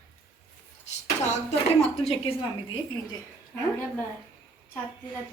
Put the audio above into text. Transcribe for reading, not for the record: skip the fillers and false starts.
చాకు తోటి మొత్తం చెక్కేసాం ఇది క్లీన్ చేయి. అవునమ్మా. చాక్.